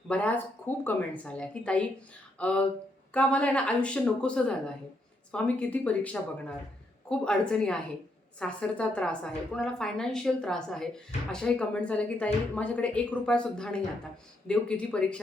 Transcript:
बऱ्याच खूप कमेंट्स आल्या की ताई, का मला आहे ना आयुष्य नकोसं झालं आहे, स्वामी किती परीक्षा बघणार, खूप अडचणी आहे, सासरचा त्रास आहे, कोणाला फायनान्शियल त्रास आहे. अशाही कमेंट्स आल्या की ताई, माझ्याकडे एक रुपयासुद्धा नाही आता, देव किती परीक्षा.